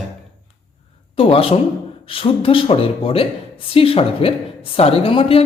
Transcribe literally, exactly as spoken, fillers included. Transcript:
তো আসুন শুদ্ধ স্বরের পরে সি শার্পের সারেগামাটি।